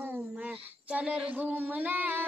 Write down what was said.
मैं चल घूमने।